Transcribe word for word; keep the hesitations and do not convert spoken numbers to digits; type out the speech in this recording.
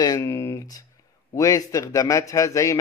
واستخداماتها زي ما.